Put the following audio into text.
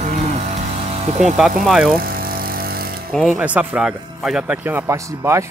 um contato maior com essa praga. Mas já tá aqui na parte de baixo.